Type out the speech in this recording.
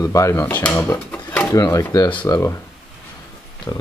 The body mount channel, but doing it like this, that'll